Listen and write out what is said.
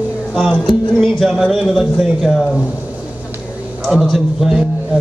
In the meantime, I really would like to thank Embleton for playing.